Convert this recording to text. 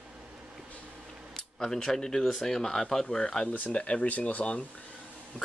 I've been trying to do this thing on my iPod where I listen to every single song.